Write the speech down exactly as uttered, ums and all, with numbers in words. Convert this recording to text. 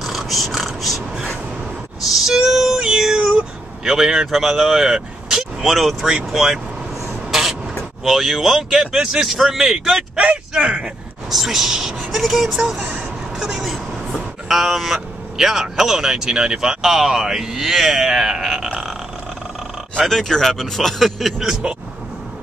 Sue you. You'll be hearing from my lawyer. one oh three point. Well, you won't get business from me. Good day, sir. Swish, and the game's over. Kobe wins. Um, yeah. Hello, nineteen ninety-five. Oh, yeah. I think you're having fun.